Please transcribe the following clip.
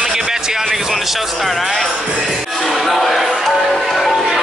Gonna get back to y'all niggas when the show start, alright?